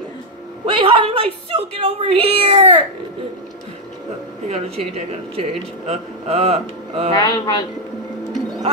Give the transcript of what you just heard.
Wait, how did my suit get over here? I gotta change.